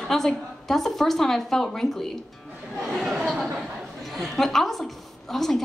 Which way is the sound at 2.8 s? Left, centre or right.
Centre.